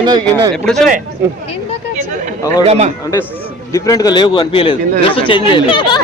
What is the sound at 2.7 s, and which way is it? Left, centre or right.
Speech, right.